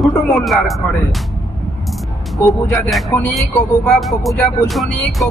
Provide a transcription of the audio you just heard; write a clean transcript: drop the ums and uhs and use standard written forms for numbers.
ছোট মোল্লার ঘরে। কবু যা দেখনি, কবু বা কবু যা বুঝনি।